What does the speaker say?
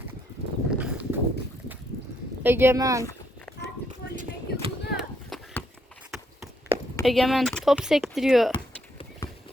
Egemen. Egemen top sektiriyor.